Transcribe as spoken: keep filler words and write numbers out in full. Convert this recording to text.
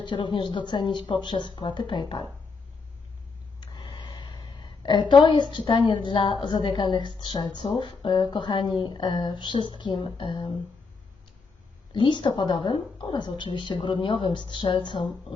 Również docenić poprzez wpłaty PayPal. To jest czytanie dla zodiakalnych strzelców. Kochani, wszystkim listopadowym oraz oczywiście grudniowym strzelcom.